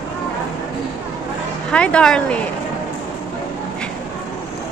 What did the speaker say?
Hi, darling.